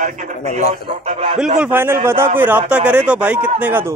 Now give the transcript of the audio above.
बिल्कुल फाइनल बता, कोई राब्ता करे तो भाई कितने का दो?